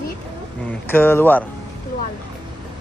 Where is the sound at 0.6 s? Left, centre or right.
Centre.